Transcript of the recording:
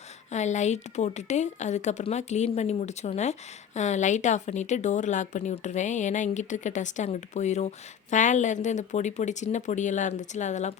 Light போட்டுட்டு அதுக்கப்புறமா clean பண்ணி முடித்தோன்னே லைட் ஆஃப் பண்ணிவிட்டு டோர் லாக் பண்ணி விட்டுருவேன். ஏன்னா இங்கிட்டு இருக்க டஸ்ட்டு அங்கிட்டு போயிடும். ஃபேன்லேருந்து இந்த பொடி பொடி சின்ன பொடியெல்லாம் இருந்துச்சுல, அதெல்லாம்.